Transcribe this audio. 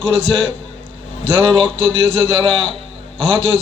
করেছে, যারা রক্ত দিয়েছে, যারা আহত হয়েছে।